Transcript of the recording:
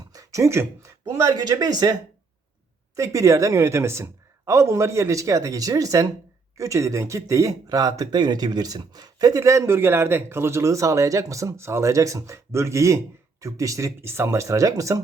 Çünkü bunlar göçebe ise tek bir yerden yönetemezsin. Ama bunları yerleşik hayata geçirirsen göç edilen kitleyi rahatlıkla yönetebilirsin. Fethedilen bölgelerde kalıcılığı sağlayacak mısın? Sağlayacaksın. Bölgeyi Türkleştirip İslamlaştıracak mısın?